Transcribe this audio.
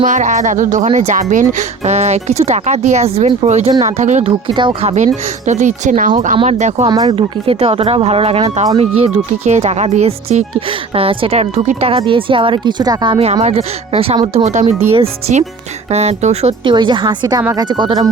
আর দাদুর দোকানে যাবেন, কিছু টাকা দিয়ে আসবেন, প্রয়োজন না থাকলেও ধুকিটাও খাবেন, যত ইচ্ছে না হোক। আমার দেখো, আমার ধুকি খেতে অতটাও ভালো লাগে না, তাও আমি গিয়ে ধুকি খেয়ে টাকা দিয়ে এসেছি। সেটা ধুকির টাকা দিয়েছি, আবার কিছু টাকা আমি আমার সামর্থ্য মতো আমি দিয়ে এসেছি। তো সত্যি ওই যে হাসিটা আমার কাছে কতটা।